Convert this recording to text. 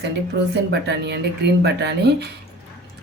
అండి, ఫ్రోజన్ బఠానీ అండి, గ్రీన్ బఠానీ.